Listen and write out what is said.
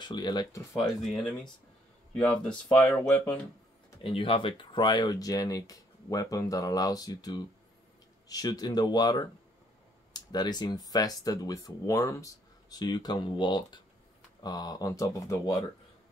Actually electrifies the enemies. You have this fire weapon, and you have a cryogenic weapon that allows you to shoot in the water that is infested with worms, so you can walk on top of the water.